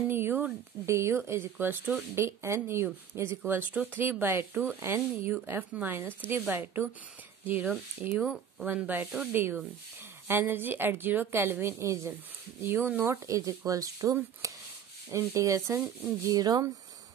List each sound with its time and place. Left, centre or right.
0.1 s a sound: right
0.8 s speech: right
5.3 s speech: right
8.1 s speech: centre
8.5 s speech: centre
11.6 s speech: right
12.6 s speech: right
13.3 s speech: right
16.3 s speech: right